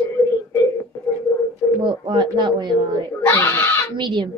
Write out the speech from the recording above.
But like that way, like medium.